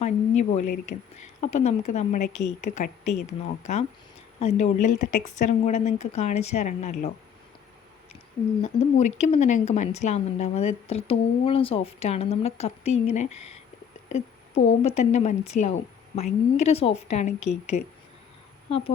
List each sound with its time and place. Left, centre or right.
0.0 s a sound: left
1.5 s a woman's voice: left
8.6 s a woman's voice: left